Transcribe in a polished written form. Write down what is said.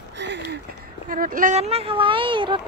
រត់លឿនណាស់ហើយរត់។